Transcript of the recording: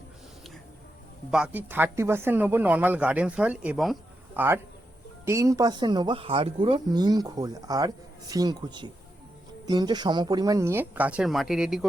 বাকি 30% নেবো normal garden soil এবং আর 10% নেবো হাড় গুঁড়ো, নিম খোল আর শিংকুচি। তিনটে সমপরিমাণ নিয়ে গাছের মাটি রেডি।